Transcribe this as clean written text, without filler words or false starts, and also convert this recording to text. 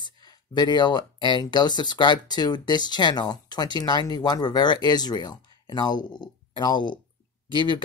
video and go subscribe to this channel, 2091 Rivera Israel, and I'll give you